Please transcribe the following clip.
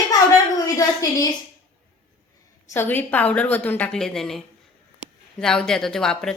Powder विध्वस्त केलीस, सगळी powder वतून टाकली त्याने. जाऊ दे आता, ते वापरत.